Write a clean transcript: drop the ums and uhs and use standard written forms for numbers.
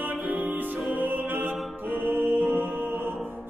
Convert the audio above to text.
小学校。